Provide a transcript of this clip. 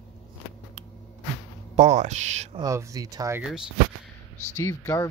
Bosch of the Tigers. Steve Garvey.